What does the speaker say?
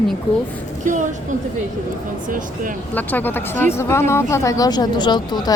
Kjo është Ponte Vecchio, do të thënë se është Dlaczego tak się nazywa? No dlatego, że dużo tutaj